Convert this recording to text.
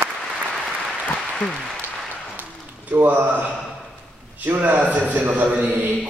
今日は志村先生のために。